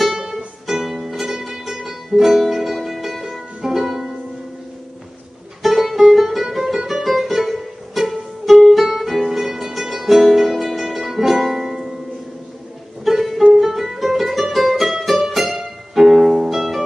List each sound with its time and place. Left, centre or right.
0.7 s music: centre
5.6 s music: centre
13.0 s music: centre